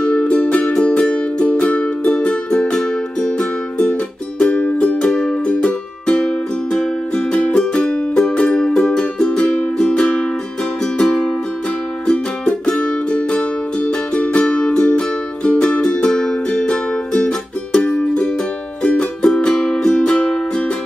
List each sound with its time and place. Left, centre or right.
0.0 s music: left